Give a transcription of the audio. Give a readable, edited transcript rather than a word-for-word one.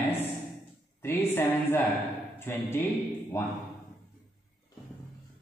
3 sevens are 21.